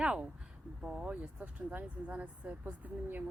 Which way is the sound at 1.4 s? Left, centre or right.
Centre.